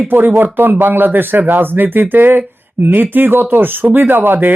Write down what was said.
পরিবর্তন বাংলাদেশের রাজনীতিতে নীতিগত সুবিধাবাদের।